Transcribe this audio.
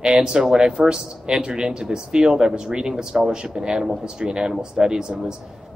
And so when I first entered into this field, I was reading the scholarship in animal history and animal studies and was